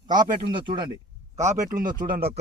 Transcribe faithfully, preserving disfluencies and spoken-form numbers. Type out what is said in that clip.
కాపు ఎట్లుందో చూడండి, కాపు ఎట్లుందో చూడండి. ఒక్క.